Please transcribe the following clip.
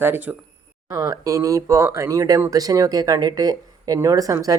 ആ ഇനിയിപ്പോൾ അനിയുടെ മുത്തശ്ശനെയൊക്കെ കണ്ടിട്ട് എന്നോട് സംസാരിച്ചു.